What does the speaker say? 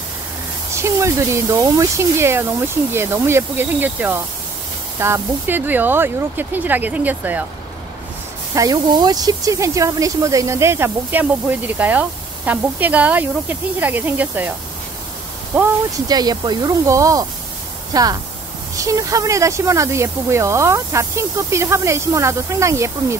식물들이 너무 신기해요. 너무 신기해. 너무 예쁘게 생겼죠. 자, 목대도요, 요렇게 튼실하게 생겼어요. 자, 요거 17cm 화분에 심어져 있는데, 자, 목대 한번 보여드릴까요? 자, 목대가 요렇게 튼실하게 생겼어요. 와, 진짜 예뻐. 요런 거. 자, 흰 화분에다 심어놔도 예쁘고요. 자, 핑크빛 화분에 심어놔도 상당히 예쁩니다.